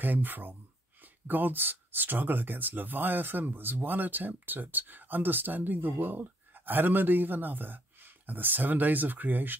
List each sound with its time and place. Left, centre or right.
0.0 s speech: right